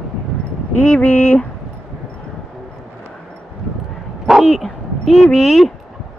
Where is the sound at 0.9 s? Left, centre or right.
Left.